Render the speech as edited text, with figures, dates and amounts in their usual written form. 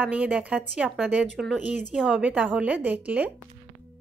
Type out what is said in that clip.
বানিয়ে দেখাচ্ছি, আপনাদের জন্য ইজি হবে তাহলে দেখলে।